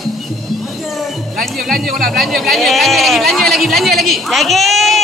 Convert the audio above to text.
Belanja, belanja bola, belanja, belanja, belanja lagi, belanja lagi, belanja lagi. Lagi.